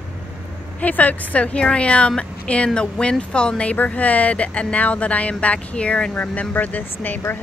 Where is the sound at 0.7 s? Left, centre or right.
Left.